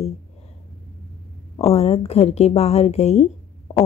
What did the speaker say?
औरत घर के बाहर गई।